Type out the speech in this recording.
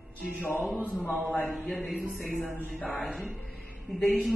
Tijolos numa olaria desde os 6 anos de idade e desde